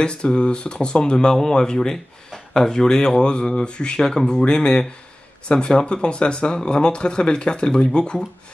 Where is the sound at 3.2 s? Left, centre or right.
Left.